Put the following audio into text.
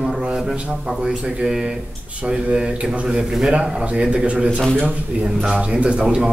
Rueda de prensa, Paco dice que no sois de primera, a la siguiente que sois de Champions y en la siguiente, esta última.